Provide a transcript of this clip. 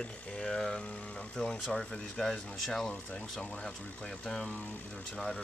And I'm feeling sorry for these guys in the shallow thing, so I'm going to have to replant them either tonight or